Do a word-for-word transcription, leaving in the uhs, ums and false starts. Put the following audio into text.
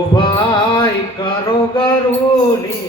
ભાઈ કરો ગરુની.